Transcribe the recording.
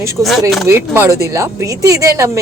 ಗಣೇಶ್ಗೋಸ್ಕರ ಏನು ವೇಟ್ ಮಾಡೋದಿಲ್ಲ. ಪ್ರೀತಿ ಇದೆ ನಮ್ಮ.